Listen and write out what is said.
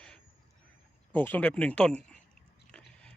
ปลูกสำเร็จหนึ่งต้น